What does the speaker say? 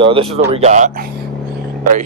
So this is what we got right